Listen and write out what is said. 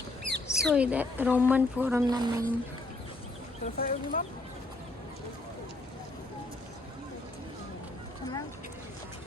So ಇದೆ Roman ಫೋರಮ್ನ main.